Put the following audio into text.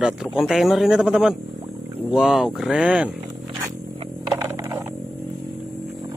Ada truk kontainer ini teman-teman. Wow, keren.